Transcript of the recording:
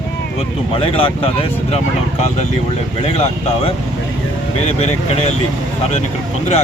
ಇವತ್ತು ಮಳೆಗಳಾಗ್ತಾ ಇದೆ. ಸಿದ್ದರಾಮಯ್ಯವ್ರ ಕಾಲದಲ್ಲಿ ಒಳ್ಳೆ ಬೆಳೆಗಳಾಗ್ತಾವೆ. ಬೇರೆ ಬೇರೆ ಕಡೆಯಲ್ಲಿ ಸಾರ್ವಜನಿಕರಿಗೆ ತೊಂದರೆ.